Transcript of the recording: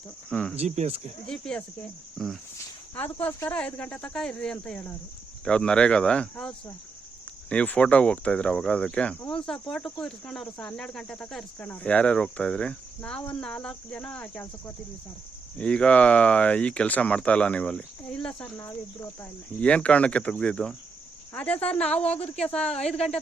GPSಗೆ. GPSಗೆ. ಅದಕ್ಕೋಸ್ಕರ 5 ಗಂಟೆ ತನಕ ಇರ್ರಿ ಅಂತ ಹೇಳೋರು. ಯಾವ್ದು, ನರೇಗಾದ? ಹೌದು ಸರ್. ನೀವು ಫೋಟೋಗೆ ಹೋಗ್ತಾ ಇದ್ರ ಅವಾಗ ಅದಕ್ಕೆ? ಹ್ಞೂ ಸರ್, ಫೋಟೋಕ್ಕೂ ಇರ್ಸ್ಕೊಂಡವ್ರು ಸರ್. 12 ಗಂಟೆ ತನಕ ಇರ್ಸ್ಕೊಂಡವ್ರು. ಯಾರ್ಯಾರು ಹೋಗ್ತಾ ಇದ್ರಿ? ನಾವೊಂದು ನಾಲ್ಕು ಜನ ಕೆಲ್ಸಕ್ಕೆ ಹೋಗ್ತಿದ್ವಿ ಸರ್. ಈಗ ಈ ಕೆಲಸ ಮಾಡ್ತಾ ಇಲ್ಲ ನೀವು ಅಲ್ಲಿ? ಇಲ್ಲ ಸರ್, ನಾವಿಬ್ರು ಹೋಗ್ತಾ ಇಲ್ಲ. ಏನು ಕಾರಣಕ್ಕೆ ತೆಗ್ದಿದ್ದು? ಅದೇ ಸರ್, ನಾವು ಹೋಗೋದಕ್ಕೆ ಸರ್ 5 ಗಂಟೆ.